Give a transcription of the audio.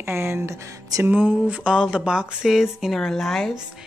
And to move all the boxes in our lives.